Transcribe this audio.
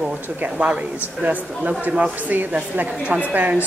To get worried. There's local democracy, there's lack of transparency.